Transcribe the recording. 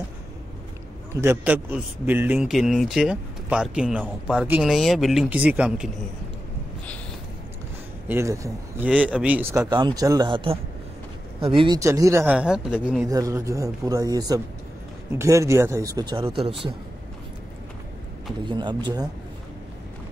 जब तक उस बिल्डिंग के नीचे पार्किंग ना हो। पार्किंग नहीं है, बिल्डिंग किसी काम की नहीं है। ये देखें, ये अभी इसका काम चल रहा था, अभी भी चल ही रहा है, लेकिन इधर जो है पूरा ये सब घेर दिया था इसको चारों तरफ से, लेकिन अब जो है।